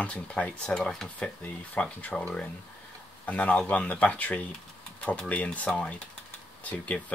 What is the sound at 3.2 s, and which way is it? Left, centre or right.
Speech, left.